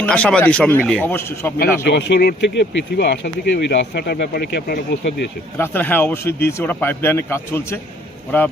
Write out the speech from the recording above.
আশাবাদী সব মিলিয়ে? অবশ্যই সব মিলিয়ে আশাবাদী। আচ্ছা, যশোর রোড থেকে পৃথিবী আসার দিকে ওই রাস্তাটার ব্যাপারে কি আপনারা প্রস্তাব দিয়েছেন? রাস্তা হ্যাঁ, অবশ্যই দিয়েছে। ওরা পাইপ লাইনে কাজ চলছে, ওরা।